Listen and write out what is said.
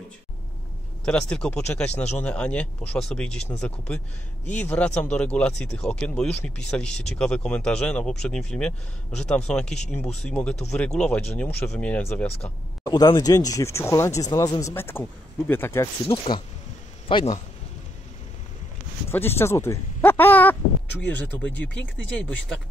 Teraz tylko poczekać na żonę Anię, poszła sobie gdzieś na zakupy i wracam do regulacji tych okien, bo już mi pisaliście ciekawe komentarze na poprzednim filmie, że tam są jakieś imbusy i mogę to wyregulować, że nie muszę wymieniać zawiaska. Udany dzień dzisiaj w Ciucholandzie znalazłem z metką. Lubię takie akcje. Nówka. Fajna. 20 zł. Czuję, że to będzie piękny dzień, bo się tak